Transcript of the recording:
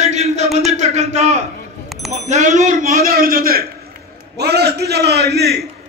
ಬಂದಿರ್ತಕ್ಕಂಥ ದೇವನೂರು ಮಹಾದೇವರ ಜೊತೆ ಬಹಳಷ್ಟು ಜನ ಇಲ್ಲಿ.